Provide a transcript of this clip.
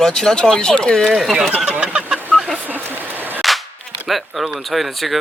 친한 척하기 싫대. 네, 여러분, 저희는 지금.